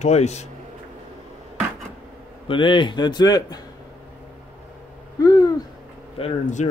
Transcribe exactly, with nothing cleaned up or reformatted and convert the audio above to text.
Twice. But hey, that's it. Woo! Better than zero.